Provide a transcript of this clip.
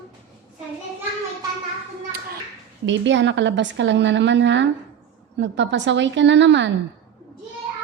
Saglit lang, may tatapon na ako. Baby, ha, nakalabas ka lang na naman ha. Nagpapasaway ka na naman. Di.